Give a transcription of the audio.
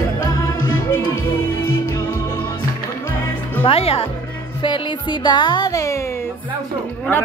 Vaya, felicidades. Un aplauso.